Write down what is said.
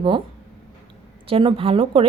যেন ভালো করে।